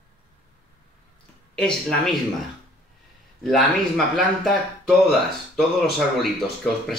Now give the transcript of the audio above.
Es la misma planta, todos los arbolitos que os